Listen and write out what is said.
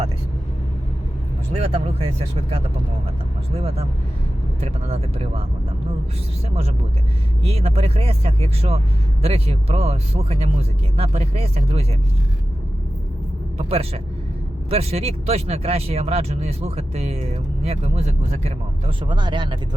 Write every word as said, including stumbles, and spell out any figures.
Можливо, там рухається швидка допомога, там, можливо, там треба надати перевагу. Там, ну, все може бути. І на перехрестях, якщо, до речі, про слухання музики. На перехрестях, друзі, по-перше, перший рік точно краще я вам раджу не слухати ніяку музику за кермом, тому що вона реально.